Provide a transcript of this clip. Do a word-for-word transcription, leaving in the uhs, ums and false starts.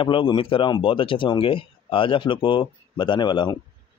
आप लोग? उम्मीद कर रहा हूँ बहुत अच्छे से होंगे। आज आप लोग को बताने वाला हूँ।